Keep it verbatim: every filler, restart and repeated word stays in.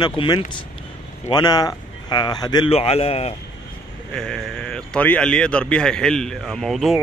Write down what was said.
Comment وأنا هدله على الطريقة اللي يقدر بيها يحل موضوعه.